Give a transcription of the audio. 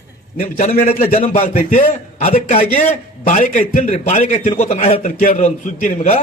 ನಿಮ್ ಜನ್ಮ ಏನೈತ್ಲ, ಜನ್ಮ ಬಾಗ್ತೈತಿ. ಅದಕ್ಕಾಗಿ ಬಾಳಿಕಾಯಿ ತಿನ್ರಿ. ಬಾಳಿಕಾಯಿ ತಿನ್ಕೋತ ನಾ ಹೇಳ್ತೇನೆ ಕೇಳ್ರಿ ಒಂದು ಸುದ್ದಿ ನಿಮ್ಗ.